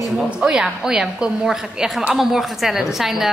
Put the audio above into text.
Oh ja, we komen morgen. Ja, gaan we allemaal morgen vertellen. Er zijn.